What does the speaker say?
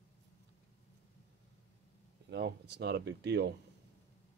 You know, it's not a big deal.